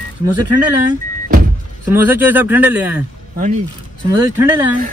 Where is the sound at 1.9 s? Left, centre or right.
Centre.